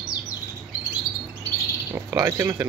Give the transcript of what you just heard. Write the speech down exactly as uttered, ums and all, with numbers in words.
وقراءته مثل.